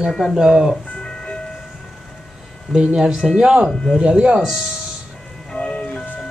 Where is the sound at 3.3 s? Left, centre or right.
Centre.